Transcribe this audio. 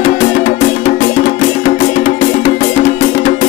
(no speech)